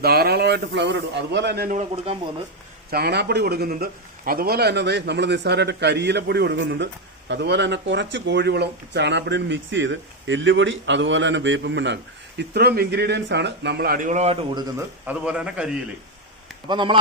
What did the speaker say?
ധാരാളമായിട്ട് ഫ്ലവർ ഇടും. അതുപോലെ തന്നെ ഇവിടെ കൊടുക്കാൻ പോകുന്നത് ചാണാപ്പൊടി കൊടുക്കുന്നുണ്ട്. അതുപോലെ തന്നെ നമ്മൾ നിസ്സാരമായിട്ട് കരിയിലപ്പൊടി കൊടുക്കുന്നുണ്ട്. അതുപോലെ തന്നെ കുറച്ച് കോഴിവളം ചാണാപ്പൊടിയിൽ മിക്സ് ചെയ്ത് എല്ലുപൊടി, അതുപോലെ തന്നെ വേപ്പും പിണ്ണാക്ക്, ഇത്രയും ഇൻഗ്രീഡിയൻസ് ആണ് നമ്മൾ അടിവളമായിട്ട് കൊടുക്കുന്നത്. അതുപോലെ തന്നെ കരിയില. അപ്പൊ നമ്മൾ